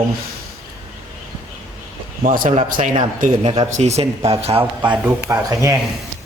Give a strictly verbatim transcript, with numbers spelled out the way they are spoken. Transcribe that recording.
เหมาะสำหรับใส่น้ำตื้นนะครับซีเส้นปลาขาวปลาดุกปลาขะแยง